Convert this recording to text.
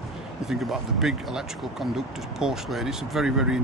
You think about the big electrical conductors, post laying, it's a very, very